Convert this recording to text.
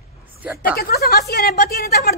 तऽ केकरो से हंसिए नहि बतिए नहि तऽ हमर।